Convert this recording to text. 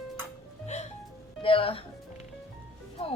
내가 형.